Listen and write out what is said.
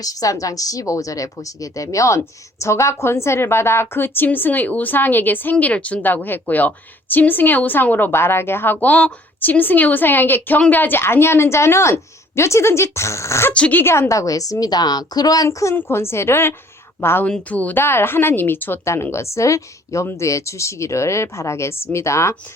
13장 15절에 보시게 되면 저가 권세를 받아 그 짐승의 우상에게 생기를 준다고 했고요. 짐승의 우상으로 말하게 하고 짐승의 우상에게 경배하지 아니하는 자는 며치든지 다 죽이게 한다고 했습니다. 그러한 큰 권세를 42달 하나님이 주었다는 것을 염두에 주시기를 바라겠습니다.